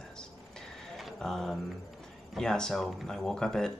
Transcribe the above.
Yeah, so I woke up at